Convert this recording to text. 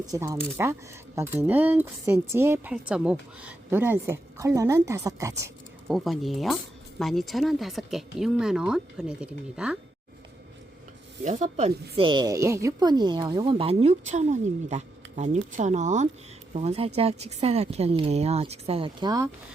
나옵니다. 여기는 9cm에 8.5 노란색 컬러는 5가지 5번이에요. 12,000원 5개 60,000원 보내드립니다. 여섯 번째, 예, 6번이에요. 요건 16,000원입니다. 16,000원. 요건 살짝 직사각형이에요. 직사각형.